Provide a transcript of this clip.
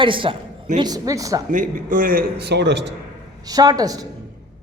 Straw. Wheat straw. नहीं, sawdust. Sawdust.